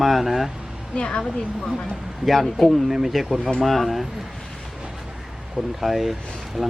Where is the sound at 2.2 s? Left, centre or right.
Centre.